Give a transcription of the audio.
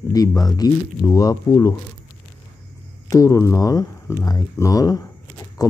dibagi 20. Turun 0, naik 0,